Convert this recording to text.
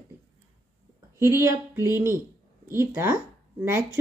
ಹಿರಿಯ ಪ್ಲೀನಿ ಈತ.